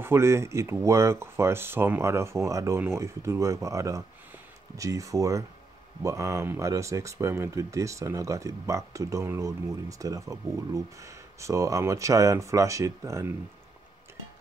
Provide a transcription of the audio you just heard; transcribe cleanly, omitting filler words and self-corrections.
Hopefully it work for some other phone. I don't know if it will work for other G4, but I just experiment with this and I got it back to download mode instead of a boot loop. So I'm gonna try and flash it and